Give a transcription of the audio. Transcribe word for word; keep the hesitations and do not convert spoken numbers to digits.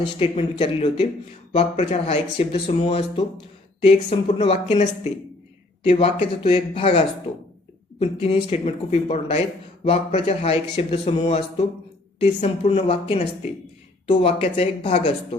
Statement विचारलेले होते. वाक्प्रचार हा एक शब्दसमूह असतो, ते एक संपूर्ण वाक्य नसते, ते वाक्याचा तो एक भाग असतो. पण तिन्ही स्टेटमेंट खूप इम्पॉर्टंट आहेत. वाक्प्रचार हा एक शब्दसमूह असतो, ते संपूर्ण वाक्य नसते, तो वाक्याचा एक भाग असतो.